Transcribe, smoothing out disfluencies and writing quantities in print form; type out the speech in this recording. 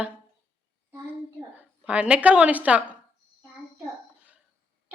నెక్కలు కొనిస్తా.